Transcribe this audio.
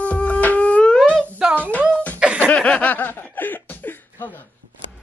Dong. Hold on.